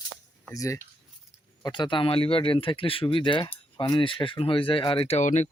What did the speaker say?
এই যে অর্থাৎ আমালি বা ড্রেন থাকলে সুবিধা, পানি নিষ্কাশন হয়ে যায়। আর এটা অনেক।